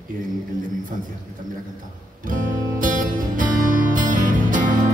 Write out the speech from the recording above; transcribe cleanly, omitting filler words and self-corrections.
Y en el de mi infancia, que también la cantaba.